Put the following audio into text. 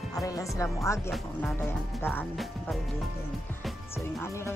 Ari lang sila moagi ako na daan baldihin. So yung ani lang.